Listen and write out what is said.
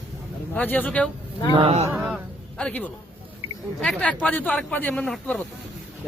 রাজি আছো কেউ? না। আরে কি বলো, একটা এক পা দিয়ে তো আরেক পা দিয়ে এমনি হাঁটতে পারবো তো।